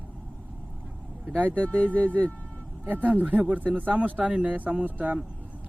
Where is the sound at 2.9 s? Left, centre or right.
Right.